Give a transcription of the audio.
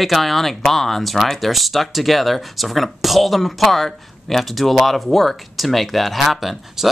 Ionic bonds, right? They're stuck together, so if we're going to pull them apart, we have to do a lot of work to make that happen. So